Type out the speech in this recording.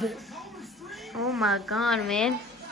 Oh my God, man.